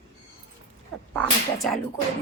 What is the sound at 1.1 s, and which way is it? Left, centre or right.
Speech, centre.